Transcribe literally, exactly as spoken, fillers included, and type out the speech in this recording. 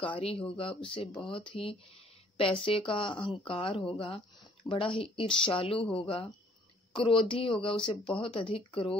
होगा, उसे बहुत ही पैसे का अहंकार होगा, बड़ा ही ईर्ष्यालु होगा, क्रोधी होगा, उसे बहुत अधिक क्रोध।